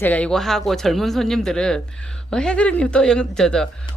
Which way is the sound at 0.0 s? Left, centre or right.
Centre.